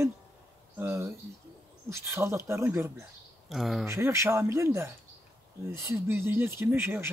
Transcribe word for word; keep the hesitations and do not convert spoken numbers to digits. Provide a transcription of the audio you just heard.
E, soldatlarını görüblər. Ha. Şeyx Şamilin də e, siz bildiyiniz kimi Şeyx.